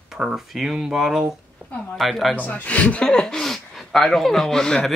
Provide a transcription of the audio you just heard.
Perfume bottle. Oh my goodness, I don't know what that